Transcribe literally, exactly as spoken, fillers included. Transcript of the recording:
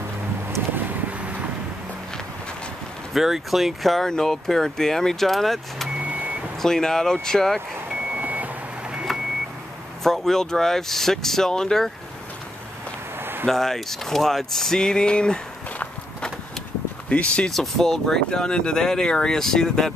Very clean car, no apparent damage on it. Clean auto check. Front wheel drive, six cylinder. Nice quad seating. These seats will fold right down into that area. See that that